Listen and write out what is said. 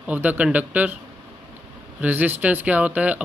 Of the conductor. Resistance क्या होता है?